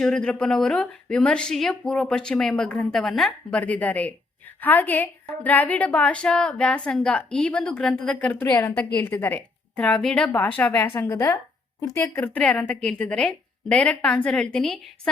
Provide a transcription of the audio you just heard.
ಶಿವರುದ್ರಪ್ಪನವರು ವಿಮರ್ಶೆಯ ಪೂರ್ವ ಪಶ್ಚಿಮ ಎಂಬ ಗ್ರಂಥವನ್ನ ಬರೆದಿದ್ದಾರೆ. ಹಾಗೆ ದ್ರಾವಿಡ ಭಾಷಾ ವ್ಯಾಸಂಗ ಈ ಒಂದು ಗ್ರಂಥದ ಕರ್ತೃ ಯಾರಂತ ಕೇಳ್ತಿದ್ದಾರೆ. ದ್ರಾವಿಡ ಭಾಷಾ ವ್ಯಾಸಂಗದ ಕೃತಿಯ ಕರ್ತೃ ಯಾರಂತ ಕೇಳ್ತಿದ್ದಾರೆ. ಡೈರೆಕ್ಟ್ ಆನ್ಸರ್ ಹೇಳ್ತೀನಿ.